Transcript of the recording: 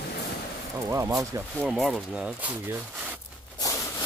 Oh wow, Mom's got 4 marbles now. That's pretty good.